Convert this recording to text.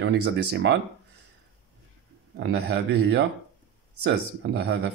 En hexadécimal. عندنا هذه هي 16، عندنا هذا.